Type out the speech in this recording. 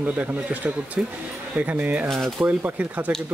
আমরা দেখানোর চেষ্টা করছি। এখানে কোয়েল পাখির খাঁচা কিন্তু।